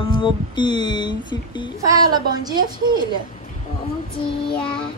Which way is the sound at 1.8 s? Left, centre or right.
Centre.